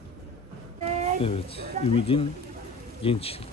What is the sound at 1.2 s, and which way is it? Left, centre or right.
Speech, centre.